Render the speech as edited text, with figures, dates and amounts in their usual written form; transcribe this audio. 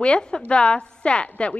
With the set that we